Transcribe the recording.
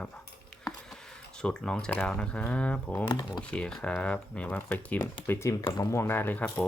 สูตรน้องจะดาวนะครับผมโอเคครับเนี่ยว่าไปจิ้มกับมะม่วงได้เลยครับผม